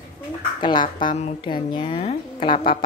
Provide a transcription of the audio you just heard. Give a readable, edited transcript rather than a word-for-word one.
Kelapa mudanya, kelapa.